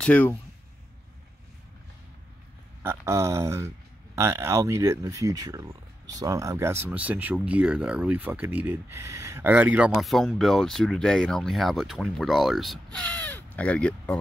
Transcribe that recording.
Two, I'll need it in the future. So I've got some essential gear that I really fucking needed. I got to get on my phone bill. It's due today, and I only have like 20 more dollars. I got to get on.